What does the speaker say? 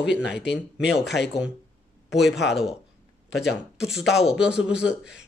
COVID-19 没有开工，不会怕的哦。他讲不知道，我不知道是不是。